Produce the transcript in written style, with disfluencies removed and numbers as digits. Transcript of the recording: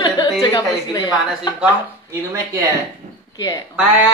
Kayak gini mana singkong, minumnya kayak Teh.